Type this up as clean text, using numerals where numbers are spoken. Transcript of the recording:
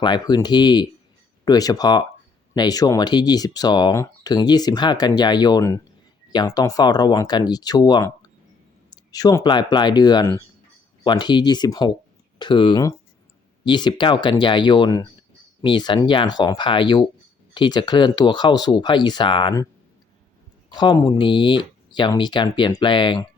หลายพื้นที่ โดยเฉพาะในช่วงวันที่ 22 ถึง 25 กันยายน ยังต้องเฝ้าระวังกันอีกช่วง ช่วงปลายปลายเดือน วันที่ 26 ถึง 29 กันยายน มีสัญญาณของพายุที่จะเคลื่อนตัวเข้าสู่ภาคอีสาน ข้อมูลนี้ยังมีการเปลี่ยนแปลง